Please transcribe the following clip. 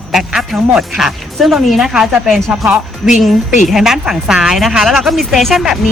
Backup ทั้งหมดค่ะ ซึ่งตรงนี้นะคะจะเป็นเฉพาะ wing ปีกทางด้านฝั่งซ้ายนะคะ แล้วเราก็มี station แบบนี้